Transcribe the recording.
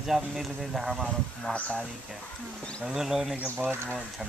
जब मिल गई हमारा महतारी के। रउआ लोगन के बहुत बहुत।